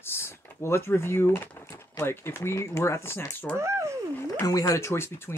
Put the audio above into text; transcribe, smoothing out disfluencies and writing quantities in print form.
Well, let's review, like, if we were at the snack store and we had a choice between